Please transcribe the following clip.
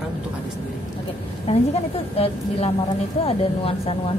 Untuk Ade sendiri. Oke, Kang Anji kan itu di lamaran itu ada nuansa-nuansa.